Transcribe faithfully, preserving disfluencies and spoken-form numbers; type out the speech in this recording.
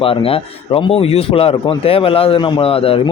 பாருங்கள், ரொம்பவும் யூஸ்ஃபுல்லாக இருக்கும். தேவையில்லாத நம்ம அதை ரிமூவ்.